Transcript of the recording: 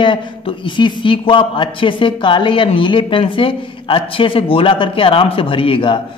है। तो इसी सी को आप अच्छे से काले या नीले पेन से अच्छे से गोला करके आराम से भरिएगा।